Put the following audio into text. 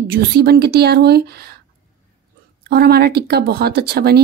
Juicy बन के तैयार होए और हमारा टिक्का बहुत अच्छा बने।